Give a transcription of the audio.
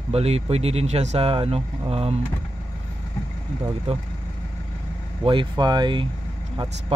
Bali pwede din siya sa ano, ang tawag ito, Wi-Fi hotspot.